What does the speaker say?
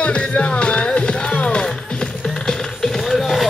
Là, ciao.